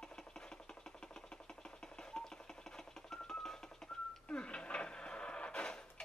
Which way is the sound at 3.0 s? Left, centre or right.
Centre.